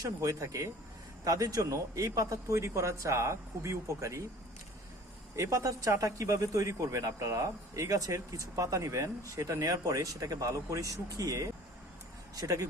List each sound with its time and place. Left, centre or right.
0.0 s speech: right
5.4 s speech: right